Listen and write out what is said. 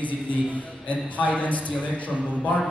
Basically, and tightens the electron bombardment.